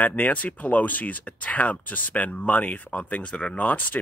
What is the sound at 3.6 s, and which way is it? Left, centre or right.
Speech, left.